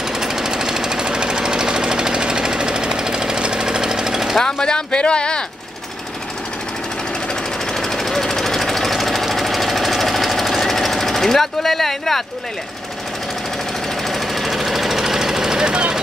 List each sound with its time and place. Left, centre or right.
0.2 s jackhammer: centre
4.4 s speech: centre
7.7 s jackhammer: centre
14.0 s jackhammer: centre